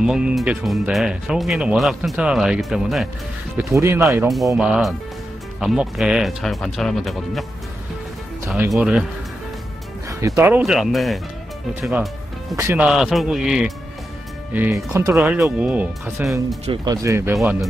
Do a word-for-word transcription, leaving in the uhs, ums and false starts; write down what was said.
먹는 게 좋은데, 설국이는 워낙 튼튼한 아이기 때문에 돌이나 이런 거만 안 먹게 잘 관찰하면 되거든요. 자, 이거를 따라오질 않네. 제가 혹시나 설국이 이 컨트롤 하려고 가슴줄까지 메고 왔는데.